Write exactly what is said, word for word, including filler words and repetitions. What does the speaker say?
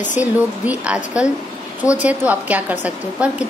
ऐसे लोग भी आजकल सोच है तो आप क्या कर सकते हो, पर।